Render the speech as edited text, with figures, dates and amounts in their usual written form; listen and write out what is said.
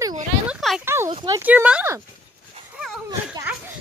What I look like? I look like your mom. Oh my God.